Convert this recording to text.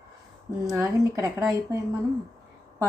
ఆగండి, ఇక్కడెక్కడ అయిపోయాం మనం.